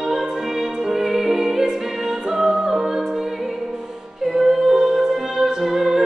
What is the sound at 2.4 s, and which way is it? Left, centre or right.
Music, centre.